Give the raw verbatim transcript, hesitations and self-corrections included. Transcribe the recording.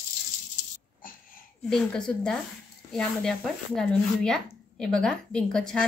डिंकसुद्धा यामध्ये आपण घालून घेऊया. हे बघा, डिंक छान.